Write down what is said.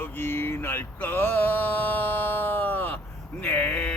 날까 내.